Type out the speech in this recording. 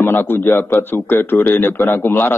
Aku jabat sugih dorene ben aku melarat.